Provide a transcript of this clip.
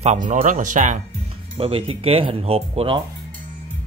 Phòng nó rất là sang bởi vì thiết kế hình hộp của nó.